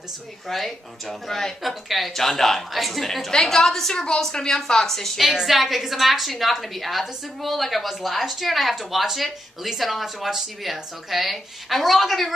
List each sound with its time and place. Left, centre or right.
0.5 s a woman's voice: centre
1.6 s a woman's voice: centre
2.1 s a woman's voice: centre
4.3 s a woman's voice: left
5.4 s a woman's voice: centre